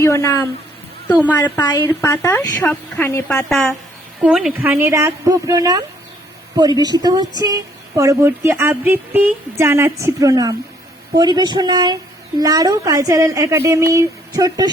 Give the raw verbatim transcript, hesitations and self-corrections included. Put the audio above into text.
প্রিয় নাম, তোমার পায়ের পাতা সবখানে পাতা, কোনখানে রাখবো প্রণাম? পরিবেশিত হচ্ছে পরবর্তী আবৃত্তি জানাচ্ছি প্রণাম। পরিবেশনায় লাড়ো কালচারাল একাডেমির ছোট্ট।